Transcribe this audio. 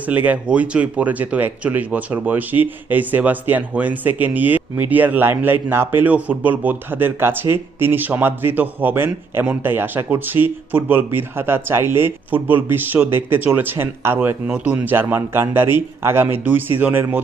বুন্দেসলিগায় হইচই পড়ে যেত 41 বছর বয়সী এই সেবাস্তিয়ান হোয়েন্সেকে নিয়ে। মিডিয়ার লাইমলাইট না পেলেও ফুটবল বোদ্ধাদের কাছে তিনি সমাদৃত হবেন এমনটাই আশা করছি। ফুটবল বিধাতা চাইলে ফুটবল বিশ্ব দেখতে চলেছেন আরও এক নতুন জার্মান কাণ্ডারি। আগামী 2 সিজনের মধ্যে।